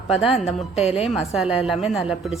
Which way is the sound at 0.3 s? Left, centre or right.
Left.